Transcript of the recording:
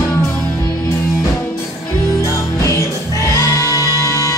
On me, so you don't give a damn.